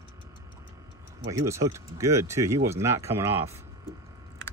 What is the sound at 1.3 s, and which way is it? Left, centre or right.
Speech, centre.